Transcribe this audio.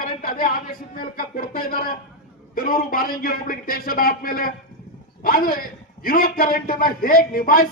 Current ಅದೇ ಆದೇಶದ ಮೇಲೆ ಕೊಡ್ತಾ ಇದ್ದಾರೆ ಕನೂರು ಬಾರಂಗಿ ಹೋಬಳಿಗೆ ಸ್ಟೇಷನ್ ಆದ್ಮೇಲೆ. ಆದ್ರೆ ಇರೋ ಕರೆಂಟ್ ನ ಹೇಗ್ ನಿಭಾಯಿಸ್.